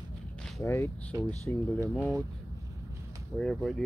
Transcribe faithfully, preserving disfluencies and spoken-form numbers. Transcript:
Right? So we single them out wherever they